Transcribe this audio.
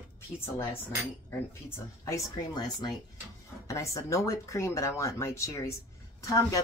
Pizza last night, or pizza, ice cream last night. And I said, no whipped cream, but I want my cherries. Tom got